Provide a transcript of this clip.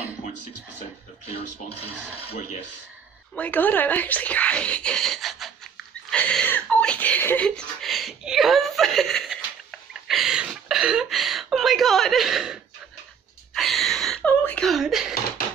1.6% of clear responses were yes. Oh my god, I'm actually crying. We did it! Yes! Oh my god. Oh my god.